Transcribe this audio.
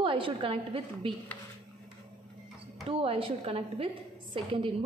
I should connect with B. 2 I should connect with second input.